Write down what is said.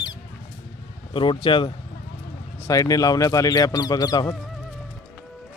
रोडच्या साईडने लावण्यात आलेले आपण बघत आहोत.